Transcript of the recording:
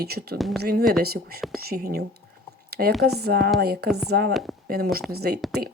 Що тут він видасть якусь фігню. А я казала, я казала, я не можу туди зайти.